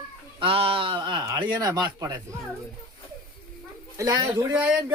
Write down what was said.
આ હાળી એના માંસ પડે છે. એટલે આ જોડી આયા ને.